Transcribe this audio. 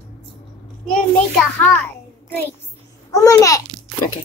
You make a heart. Great. Open it. Okay.